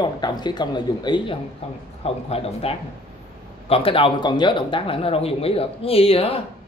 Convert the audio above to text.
Quan trọng khí công là dùng ý chứ không phải động tác. Còn cái đầu mình còn nhớ động tác là nó đâu có dùng ý được. Cái gì vậy đó.